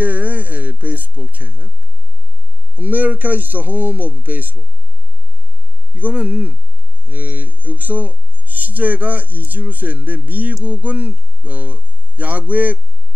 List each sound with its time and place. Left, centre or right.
0.0 s a sound: right
2.7 s speech: right
5.9 s speech: right